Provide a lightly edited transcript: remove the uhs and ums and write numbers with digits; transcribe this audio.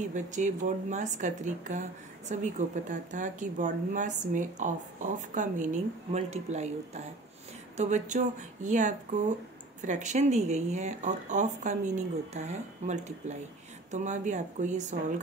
बच्चे, बॉडमास का तरीका सभी को पता था कि बॉडमास में ऑफ का मीनिंग मल्टीप्लाई होता है। तो बच्चों ये आपको फ्रैक्शन दी गई है और ऑफ का मीनिंग होता है मल्टीप्लाई। तो मैं भी आपको ये सॉल्व।